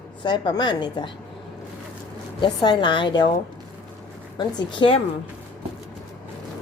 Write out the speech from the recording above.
ใส่ประมาณนี้จ้ะ อย่าใส่หลายเดี๋ยว มันสิเข้ม